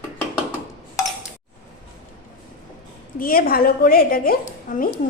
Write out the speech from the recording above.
দিয়ে ভালো করে এটাকে আমি।